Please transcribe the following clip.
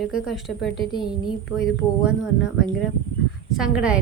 ഇതൊക്കെ കഷ്ടപ്പെട്ടിട്ട് ഇനിയിപ്പോൾ ഇത് പോവാന്ന് പറഞ്ഞാൽ ഭയങ്കര സങ്കടമായി.